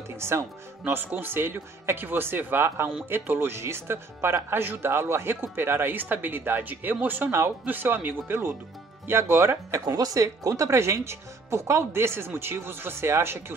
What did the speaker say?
Atenção, nosso conselho é que você vá a um etologista para ajudá-lo a recuperar a estabilidade emocional do seu amigo peludo. E agora é com você, conta pra gente por qual desses motivos você acha que o